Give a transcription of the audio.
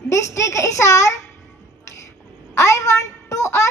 District Hisar. I want to ask.